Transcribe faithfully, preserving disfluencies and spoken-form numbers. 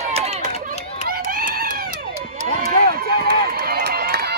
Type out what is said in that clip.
Let's go,